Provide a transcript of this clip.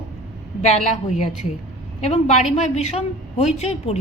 বেলা হইয়াছে এবং বাড়িময় বিষম হইচই।